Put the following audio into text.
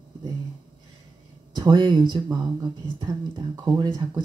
네. 저의 요즘 마음과 비슷합니다. 거울에 자꾸.